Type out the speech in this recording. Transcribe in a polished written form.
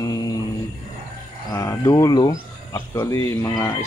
Dulo. Actually, mga